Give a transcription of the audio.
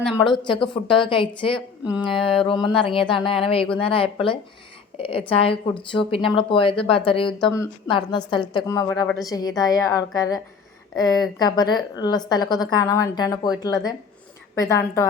നമ്മൾ ഉച്ചക്ക് ഫുഡൊക്കെ കഴിച്ച് റൂമിൽ നിന്ന് ഇറങ്ങിയതാണ്. അങ്ങനെ വൈകുന്നേരം ആയപ്പോൾ ചായ കുടിച്ചു. പിന്നെ നമ്മൾ പോയത് ബദർ യുദ്ധം നടന്ന സ്ഥലത്തേക്കും അവിടെ ഷഹീദായ ആൾക്കാരെ ഖബർ ഉള്ള സ്ഥലമൊക്കെ ഒന്ന് കാണാൻ വേണ്ടിയിട്ടാണ് പോയിട്ടുള്ളത്. അപ്പോൾ ഇതാണ് കേട്ടോ.